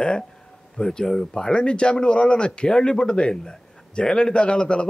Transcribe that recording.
பழனிசாமின்னு ஒரு ஆளை நான் கேள்விப்பட்டதே இல்லை. ஜெயலலிதா காலத்தில்.